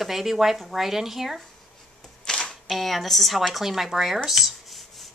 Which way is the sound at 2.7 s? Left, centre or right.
Centre.